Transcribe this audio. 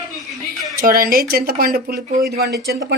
చూడండి చింతపండు పులుపు, ఇదిగోండి చింతపండు.